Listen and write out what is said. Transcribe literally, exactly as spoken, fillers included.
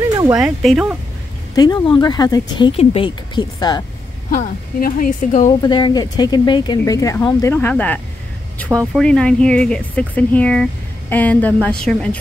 You know what? They don't, they no longer have the take and bake pizza. Huh. You know how you used to go over there and get take and bake and bake it at home? They don't have that. twelve forty-nine here, you get six in here, and the mushroom and